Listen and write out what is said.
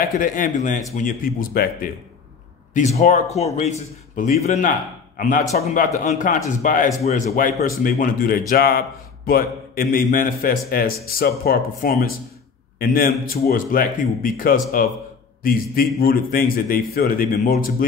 Back of the ambulance when your people's back there. These hardcore racists, believe it or not, I'm not talking about the unconscious bias, whereas a white person may want to do their job, but it may manifest as subpar performance in them towards black people because of these deep-rooted things that they feel that they've been molded to believe.